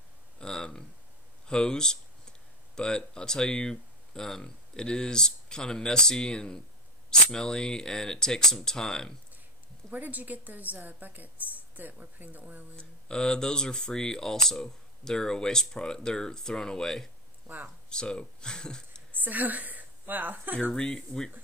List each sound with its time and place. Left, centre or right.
0.4 s speech: centre
9.8 s a woman's voice: right
13.1 s speech: centre
19.1 s a woman's voice: right
20.7 s speech: centre